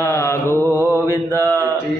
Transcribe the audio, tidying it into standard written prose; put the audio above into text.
Govinda.